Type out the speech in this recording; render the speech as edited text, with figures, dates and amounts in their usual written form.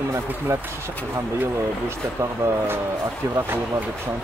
Менә күпмеләп кеше чыкты һәм быел бу эштә тагы да активрак булырлар дип ышанып.